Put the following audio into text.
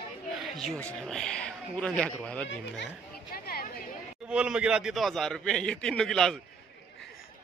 यो सही भाई पूरा ब्याह करवाया था भीम ने। बोल में गिरा दिया तो 1000 रुपये ये तीनों गिलास।